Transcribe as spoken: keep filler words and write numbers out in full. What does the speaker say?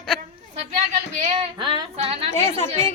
ಸಭ್ಯಾಗಲ್ ಬೇ. ಏ ಸಪ್ಪಿ.